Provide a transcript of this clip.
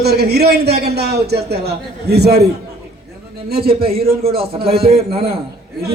Heroine తేకుండా వచ్చేస్తే ఎలా? ఈసారి నిన్నే చెప్పా, హీరోయిన్ కూడా వస్తున్నారు. అట్లయితే నాన్న ఇది.